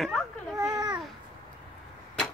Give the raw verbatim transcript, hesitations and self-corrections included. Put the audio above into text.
Makkelijk.